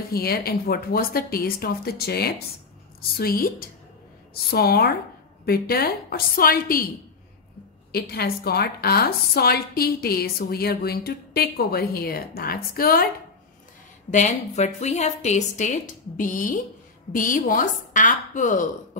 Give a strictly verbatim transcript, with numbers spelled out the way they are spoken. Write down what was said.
Here, and what was the taste of the chips? Sweet, sour, bitter or salty? It has got a salty taste. So we are going to tick over here. That's good. Then what we have tasted, B. B was apple.